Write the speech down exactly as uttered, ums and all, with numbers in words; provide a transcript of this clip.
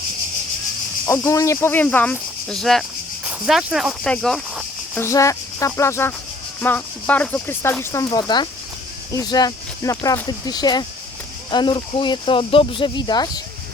Ogólnie powiem Wam, że zacznę od tego, że ta plaża ma bardzo krystaliczną wodę i że naprawdę gdy się e, nurkuje, to dobrze widać.